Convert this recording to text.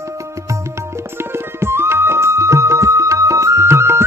(no speech)